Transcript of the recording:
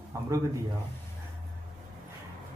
हमरो के दिया।